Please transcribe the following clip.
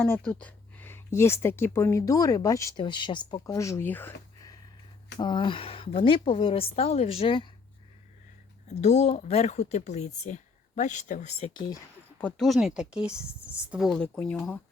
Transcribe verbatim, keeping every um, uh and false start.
Мене тут є такі помідори, бачите, ось зараз покажу їх. Вони повиростали вже до верху теплиці. Бачите, ось який потужний такий стволик у нього.